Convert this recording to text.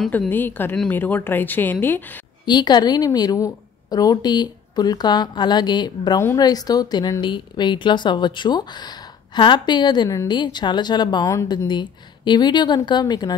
బాగుంటుంది. ఈ కర్రీని మీరు కూడా ట్రై చేయండి. ఈ కర్రీని మీరు రోటీ, పుల్కా అలాగే బ్రౌన్ రైస్తో తినండి, వెయిట్ లాస్ అవ్వచ్చు. హ్యాపీగా తినండి, చాలా చాలా బాగుంటుంది. ఈ వీడియో కనుక మీకు